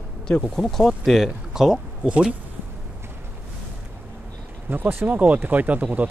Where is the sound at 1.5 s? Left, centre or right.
Centre.